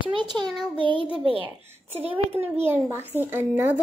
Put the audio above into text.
To my channel, Larry the Bear. Today we're going to be unboxing another